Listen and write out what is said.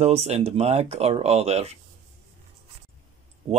Windows and Mac or other.